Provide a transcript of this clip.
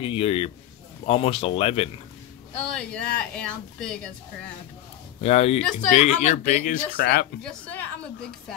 You're almost 11. Oh yeah, and I'm big as crap. Yeah, you're big as crap. Just say I'm a big fat.